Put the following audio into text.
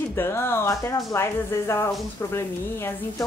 Lentidão, até nas lives às vezes dá alguns probleminhas, então.